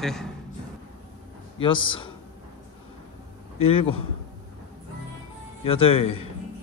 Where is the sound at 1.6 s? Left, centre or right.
Centre.